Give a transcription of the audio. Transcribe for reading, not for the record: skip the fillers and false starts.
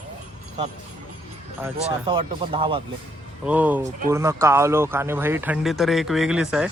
7. अच्छा. असं वाटतं पण 10 वाजले. हो, पूर्ण काळोख आणि भाई थंडी तर एक वेगळीच आहे.